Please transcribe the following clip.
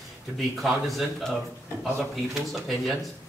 To be cognizant of other people's opinions.